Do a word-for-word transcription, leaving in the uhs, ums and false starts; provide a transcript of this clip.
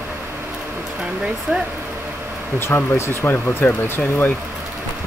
The charm bracelet. The charm bracelet is one of Voltaire bracelet anyway.